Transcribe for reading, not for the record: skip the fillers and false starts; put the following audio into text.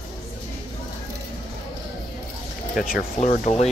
Got your fleur-de-lis.